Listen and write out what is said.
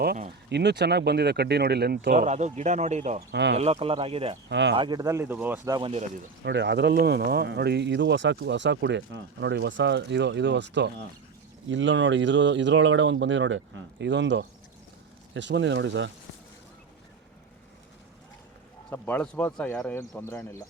ಇನ್ನೂ ಚೆನ್ನಾಗಿ ಬಂದಿದೆ ಕಡ್ಡಿ ನೋಡಿ, ಲೆಂತು. ಸರ್, ಅದು ಗಿಡ ನೋಡಿ, ಇದು ಯೆಲ್ಲೋ ಕಲರ್ ಆಗಿದೆ. ಆ ಗಿಡದಲ್ಲಿ ಇದು ಹೊಸದಾಗಿ ಬಂದಿರೋದು ಇದು. ನೋಡಿ, ಅದರಲ್ಲೂ ನೋಡಿ, ಇದು ಹೊಸ ಹೊಸ ಕುಡಿ. ನೋಡಿ, ಹೊಸ ಇದು ಹೊಸ್ತು. ಇಲ್ಲೂ ನೋಡಿ, ಇದ್ರೊಳಗಡೆ ಒಂದು ಬಂದಿದೆ ನೋಡಿ. ಇದೊಂದು ಎಷ್ಟು ಬಂದಿದೆ ನೋಡಿ ಸರ್. ಸರ್, ಬಳಸ್ಬೋದು ಸರ್, ಯಾರು ಏನು ತೊಂದರೆ ಏನಿಲ್ಲ.